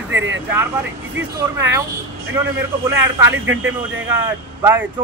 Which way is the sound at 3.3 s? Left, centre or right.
Right.